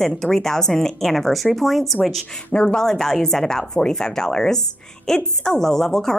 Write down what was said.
And 3,000 anniversary points, which NerdWallet values at about $45. It's a low-level card.